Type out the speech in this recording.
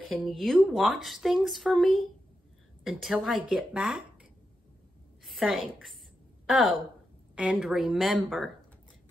Can you watch things for me until I get back? Thanks. Oh, and remember,